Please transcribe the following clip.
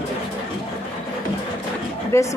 This